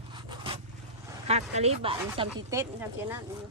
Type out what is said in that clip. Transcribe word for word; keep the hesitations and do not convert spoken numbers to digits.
ผักกะลิบะนี่ซ้ำสิเต้นซ้ำสินั่นอยู่